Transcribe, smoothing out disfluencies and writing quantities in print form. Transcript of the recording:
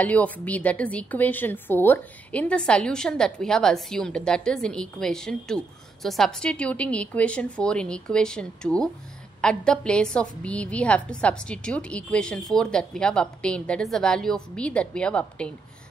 Value of B, that is equation 4, in the solution that we have assumed, that is in equation 2. So substituting equation 4 in equation 2, at the place of B we have to substitute equation 4 that we have obtained, that is the value of B that we have obtained.